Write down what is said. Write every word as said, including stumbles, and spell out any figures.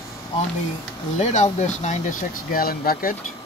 On the lid of this ninety-six gallon bucket.